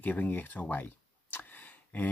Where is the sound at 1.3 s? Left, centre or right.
Left.